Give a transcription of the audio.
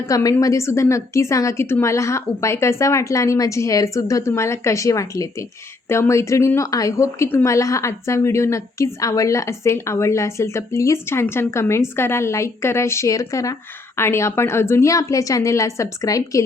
कमेंटमध्ये सुद्धा नक्की सांगा की तुम्हाला हा उपाय कसा वाटला आणि माझे हेअरसुद्धा तुम्हाला कसे वाटले ते. तर मैत्रिणींनो, I hope की तुम्हाला हा आजचा व्हिडिओ नक्कीच आवडला असेल. आवडला असेल तर प्लीज छान छान कमेंट्स करा, लाईक करा, शेअर करा आणि आपण अजूनही आपल्या चॅनेलला सबस्क्राईब केले.